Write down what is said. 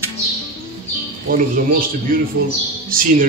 One of the most beautiful scenery.